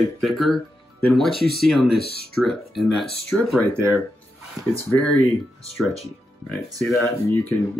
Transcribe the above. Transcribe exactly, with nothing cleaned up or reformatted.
Thicker than what you see on this strip. And that strip right there, it's very stretchy, right? See that? And you can